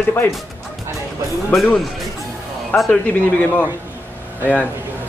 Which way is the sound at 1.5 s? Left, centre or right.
Centre.